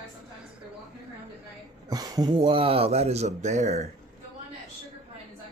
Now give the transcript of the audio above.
Sometimes if they're walking around at night. Wow, that is a bear. The one at Sugar Pine is